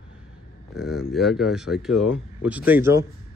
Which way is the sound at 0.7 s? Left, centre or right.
Centre.